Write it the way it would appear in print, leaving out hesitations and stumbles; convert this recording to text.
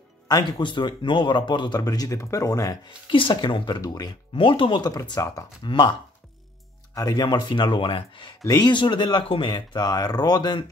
Anche questo nuovo rapporto tra Brigitte e Paperone, chissà che non perduri. Molto molto apprezzata, ma arriviamo al finalone. Le isole della cometa, Roden.